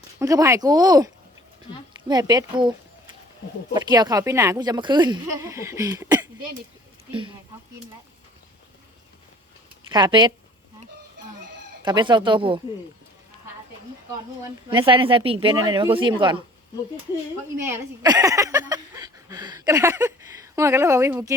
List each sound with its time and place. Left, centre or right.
0.2 s speech: centre
3.8 s speech: centre
9.9 s speech: centre
11.9 s speech: centre
14.7 s speech: centre
17.7 s speech: centre